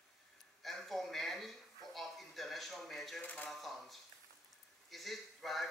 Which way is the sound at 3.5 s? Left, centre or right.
Centre.